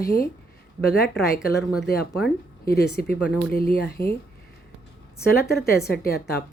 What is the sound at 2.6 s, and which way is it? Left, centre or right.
Speech, left.